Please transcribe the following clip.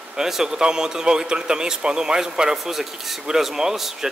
Antes eu estava montando o Valvetronic também, espanou mais um parafuso aqui que segura as molas. Já